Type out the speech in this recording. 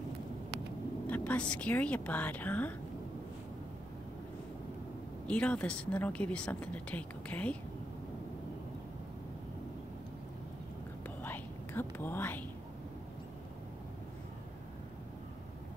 That bus scare you, bud, huh? Eat all this and then I'll give you something to take, okay? Good boy. Good boy.